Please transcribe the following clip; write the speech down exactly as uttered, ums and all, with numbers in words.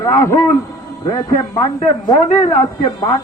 রাহুল রয়েছে মান্ডে মনির আজকে।